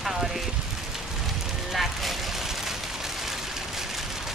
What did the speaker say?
Lacking.